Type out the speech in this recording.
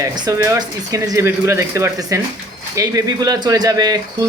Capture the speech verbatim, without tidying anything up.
So viewers, স্ক্রিনে যে বেবিগুলো দেখতে পারতেছেন, এই বেবিগুলো চলে যাবে খুল।